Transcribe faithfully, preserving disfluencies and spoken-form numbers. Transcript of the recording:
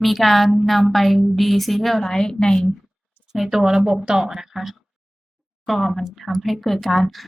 มีการนำไป deserialize ใน ในตัวระบบต่อนะคะ ก็มันทำให้เกิดการ